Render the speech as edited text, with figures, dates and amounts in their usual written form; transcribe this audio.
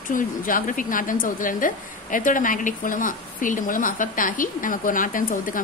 Geographic north and சவுத்துலேருந்து எர்த்தோட magnetic மூலமாக, field மூலமாக affect ஆகி நமக்கு ஒரு நார்த் அண்ட் சவுத்துக்கு.